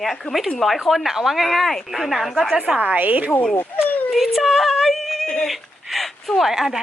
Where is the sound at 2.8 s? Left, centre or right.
Right.